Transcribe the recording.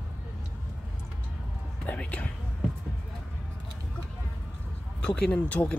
There we go. Cooking and talking.